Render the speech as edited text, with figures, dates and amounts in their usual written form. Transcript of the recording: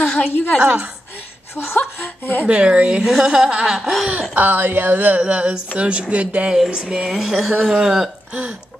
You guys are Mary. Oh yeah, those are good days, man.